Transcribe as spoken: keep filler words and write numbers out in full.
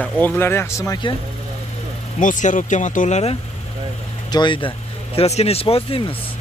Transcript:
Oldilari yaxshimi, aka? Мост, коробка, motorlari joyida. Краска nechi foiz deymiz?